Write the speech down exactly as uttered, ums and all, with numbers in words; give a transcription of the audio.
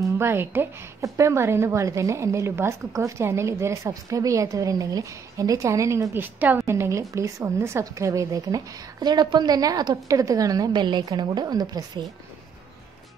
മുമ്പായിട്ട് എപ്പോഴും പറയുന്ന പോലെ തന്നെ എന്റെ ലുബാസ് cook of channel ഇതുവരെ സബ്സ്ക്രൈബ് ചെയ്യാത്തവരുണ്ടെങ്കിൽ, എന്റെ ചാനൽ നിങ്ങൾക്ക് ഇഷ്ടമാവുന്നുണ്ടെങ്കിൽ പ്ലീസ് ഒന്ന് സബ്സ്ക്രൈബ് ചെയ്തേക്കണേ. അതിനോടൊപ്പം തന്നെ ആ തൊട്ടടുത്ത് കാണുന്ന ബെല്ലൈക്കണും കൂടെ ഒന്ന് പ്രസ് ചെയ്യാം.